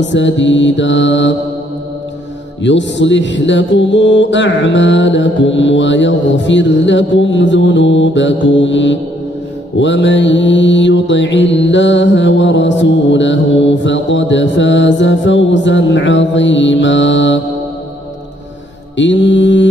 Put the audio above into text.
سديدا يصلح لكم أعمالكم ويغفر لكم ذنوبكم ومن يطع الله ورسوله فقد فاز فوزا عظيما. إن.